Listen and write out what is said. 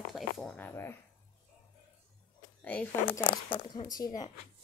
Play Fortnite, bro. Hey, funny guys probably can't see that.